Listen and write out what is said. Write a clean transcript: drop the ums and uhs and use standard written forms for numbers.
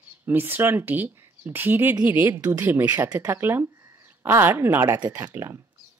মিশ্রণটি ধীরে ধীরে দুধে মেশাতে থাকলাম আর নাড়াতে থাকলাম।